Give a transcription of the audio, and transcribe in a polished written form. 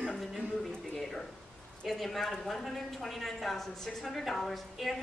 From the new movie theater in the amount of $129,600 and